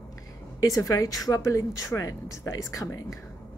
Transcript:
It's a very troubling trend that is coming.